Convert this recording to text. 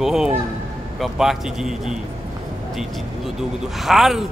Com a parte do hard.